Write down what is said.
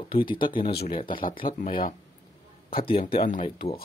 Tui ti takin a zu leh ta hlat hlat mai a. Khatiang te an ngaihtuah.